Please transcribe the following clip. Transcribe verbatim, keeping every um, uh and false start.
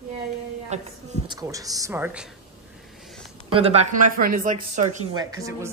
Yeah, yeah, yeah. Like, what's called smoke. But the back of my phone is like soaking wet because it was.